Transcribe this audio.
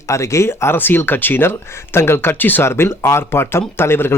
அருகே அரசியல் கட்சியினர் தங்கள் கட்சி சார்பில் ஆர்ப்பாட்டம், தலைவர்கள்.